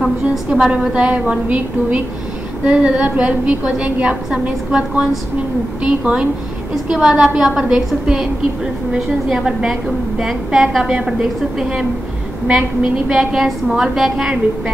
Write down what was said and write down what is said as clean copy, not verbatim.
Functions के बारे में बताया है, 1 वीक 2 वीक, ज़्यादा से ज़्यादा 12 वीक हो जाएंगे आपके सामने। इसके बाद coins T coin, इसके बाद आप यहाँ पर देख सकते हैं इनकी इंफॉर्मेशन। यहाँ पर बैंक पैक आप यहाँ पर देख सकते हैं, bank mini pack है, स्मॉल पैक है and big pack.